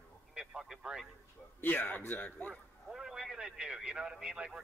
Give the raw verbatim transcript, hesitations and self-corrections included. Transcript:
Give me a fucking break. Yeah, exactly. What, what are we gonna do? You know what I mean? Like, we're